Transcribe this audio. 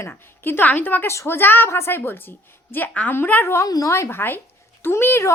না, কিন্তু আমি তোমাকে সোজা ভাষায় বলছি যে আমরা রং নয় ভাই, তুমি।